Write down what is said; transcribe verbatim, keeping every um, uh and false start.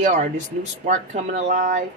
Are this new spark coming alive.